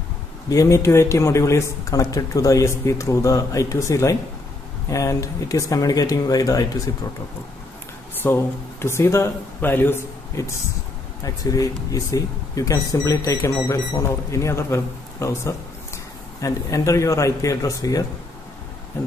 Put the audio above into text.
BME280 module is connected to the ESP through the I2C line and it is communicating by the I2C protocol. So to see the values, it's actually easy. You can simply take a mobile phone or any other web browser and enter your IP address here, and